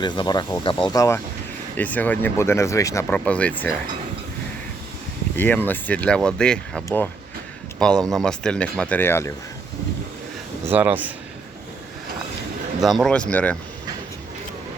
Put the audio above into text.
Залізна барахолка Полтава. І сьогодні буде незвична пропозиція ємності для води або паливно-мастильних матеріалів. Зараз дам розміри.